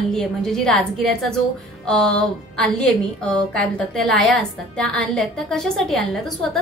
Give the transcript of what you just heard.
आणली आहे, म्हणजे जी राजगिऱ्याचा जो आणली आहे मी, काय बोलतात त्या लाया असतात त्या आणल्या, त्या कशासाठी आणल्या तर स्वतः.